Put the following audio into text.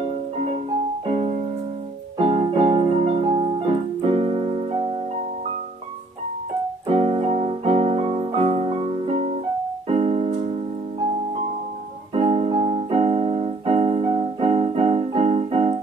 (no speech)